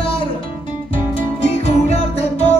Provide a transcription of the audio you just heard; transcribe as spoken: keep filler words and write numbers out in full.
Y jurarte por